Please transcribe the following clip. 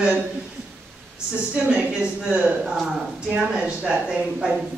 With systemic is the damage that they, by